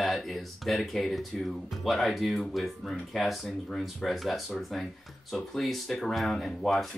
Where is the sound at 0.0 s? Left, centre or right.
Centre.